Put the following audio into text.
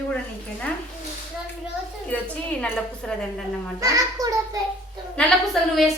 ఇది కూడా నీకేనా? ఇది వచ్చి నల్ల పూసల దండ అన్నమాట. నల్ల పూసలు నువ్వు.